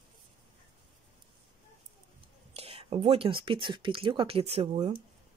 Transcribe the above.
Вводим спицу в петлю как лицевую.